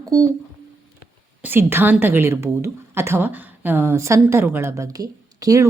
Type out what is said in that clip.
ಸಿದ್ಧಾಂತಗಳಿರ್ಬೋದು ಅಥವಾ ಸಂತರುಗಳ ಬಗ್ಗೆ ಕೇಳುವ.